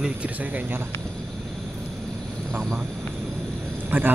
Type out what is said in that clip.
Ini di kiri saya kayak nyala. Terang banget. Ada.